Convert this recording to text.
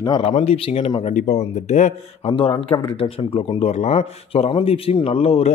ரமன்தீப் சிங்கை நம்ம கண்டிப்பாக வந்துட்டு அந்த ஒரு அன்கேப்டு ரிட்டன்ஷனுக்குள்ளே கொண்டு வரலாம். ஸோ ரமன்தீப் சிங் நல்ல ஒரு